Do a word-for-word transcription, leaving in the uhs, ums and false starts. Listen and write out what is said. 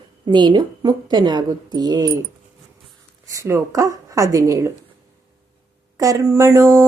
ನೀನು ಮುಕ್ತನಾಗುತ್ತೀಯೇ. ಶ್ಲೋಕ ಹದಿನೇಳು. ಕರ್ಮಣೋ.